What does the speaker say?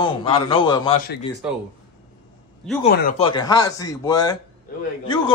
Boom, out of nowhere, my shit gets stolen. You going in a fucking hot seat, boy. You